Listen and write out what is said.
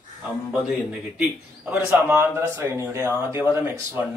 50 എന്ന് കിട്ടി. അപ്പൊ ഒരു സമാന്തര ശ്രേണിയുടെ ആദ്യപദം x1.